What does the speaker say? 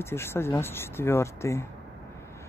694.